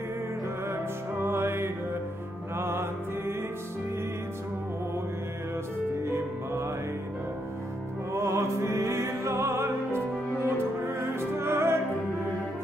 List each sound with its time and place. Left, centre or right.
0.7 s music: right
6.0 s music: right
8.1 s music: right